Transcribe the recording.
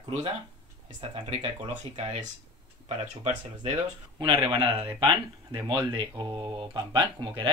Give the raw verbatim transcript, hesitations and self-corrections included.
Cruda, esta tan rica ecológica es para chuparse los dedos, una rebanada de pan, de molde o pan pan, como queráis.